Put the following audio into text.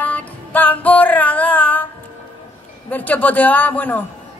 Danborrada. Bertso poteoa, bueno.